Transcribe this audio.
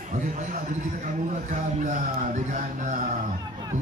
Okey, baiklah. Jadi kita akan mulakan dengan.